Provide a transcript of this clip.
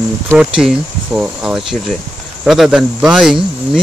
Protein for our children rather than buying.